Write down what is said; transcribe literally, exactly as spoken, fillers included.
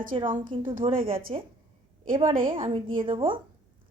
রং কিন্তু ধরে গেছে। এবারে আমি দিয়ে দেবো।